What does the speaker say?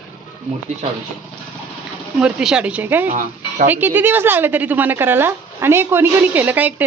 मूर्ती शाडूची. मूर्ती शाडूची आहे काय? हा. हे किती दिवस लागले तरी तुम्हाला करायला? आणि हे कोणी कोणी केलं काय, एकटे?